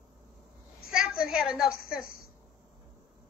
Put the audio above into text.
Samson had enough sense.